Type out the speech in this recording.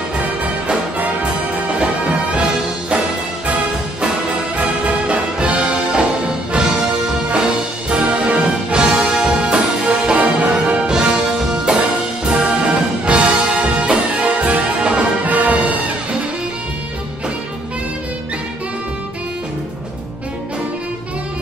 (no speech)